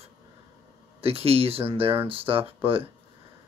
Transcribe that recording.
the keys in there and stuff, but.